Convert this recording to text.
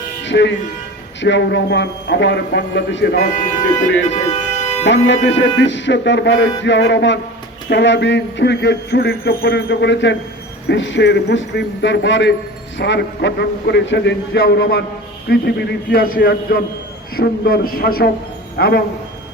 সেই জিয়াউর রহমান আবার বাংলাদেশের রাজনীতিতে ফিরে এসে বাংলাদেশের বিশ্ব দরবারে জিয়াউর রহমান তলাবিহীন ছুরিকে ছুরিতে পরিণত করেছেন। বিশ্বের মুসলিম দরবারে সার্ক গঠন করে সেদিন জিয়াউর রহমান পৃথিবীর ইতিহাসে একজন সুন্দর শাসক এবং